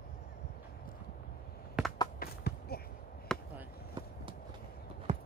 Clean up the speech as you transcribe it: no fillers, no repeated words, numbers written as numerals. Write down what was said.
Right.